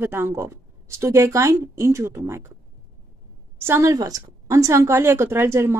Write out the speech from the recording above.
վտանգով։ Ստուգեք այն, ինչ ուտում եք։ Սանրվածք։ Անցանկալի է կտրել ձեր։